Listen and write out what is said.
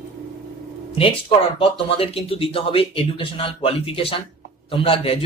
Next করার পর তোমাদের কিন্তু দিতে হবে এডুকেশনাল কোয়ালিফিকেশন। তোমরা গ্র্যাজুয়েট।